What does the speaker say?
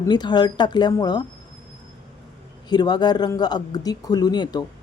फोडणीत हळद टाकल्यामुळं हिरवागार रंग अगदी खुलून येतो.